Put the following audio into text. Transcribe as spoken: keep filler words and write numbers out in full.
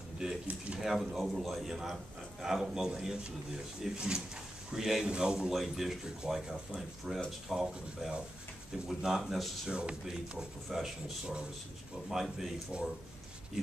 Dick, if you have an overlay, and I, I- I don't know the answer to this, if you create an overlay district like I think Fred's talking about, it would not necessarily be for professional services, but might be for